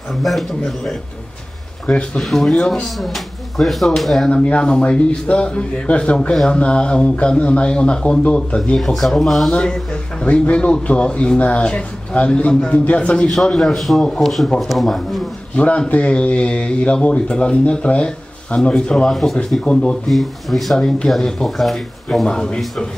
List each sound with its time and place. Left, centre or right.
0.1 s speech: centre
1.9 s speech: centre
2.2 s speech: centre
4.3 s speech: centre
13.6 s speech: centre
15.5 s speech: centre
19.0 s speech: centre
19.6 s speech: centre
20.1 s speech: centre